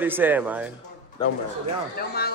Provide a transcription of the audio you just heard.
He said, man. Don't mind. Don't mind.